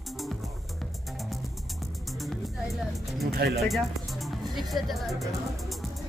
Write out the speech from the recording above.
मिठाई क्या? रिक्शा चलाते हैं।